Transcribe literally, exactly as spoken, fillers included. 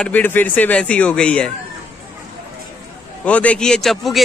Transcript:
भीड़ फिर से वैसी हो गई है। वो देखिए चप्पू के।